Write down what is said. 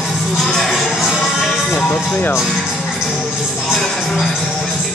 Ні, то це явно.